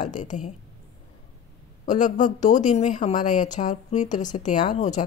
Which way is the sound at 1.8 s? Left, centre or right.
Left.